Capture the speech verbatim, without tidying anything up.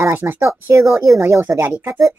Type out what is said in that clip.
表しますと、集合 U の要素であり、かつ